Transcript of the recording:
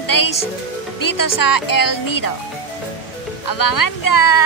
Days dito sa El Nido. Abangan, guys!